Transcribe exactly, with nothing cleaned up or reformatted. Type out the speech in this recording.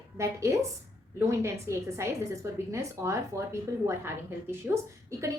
That is low intensity exercise. This is for beginners or for people who are having health issues. ఇక్కడ.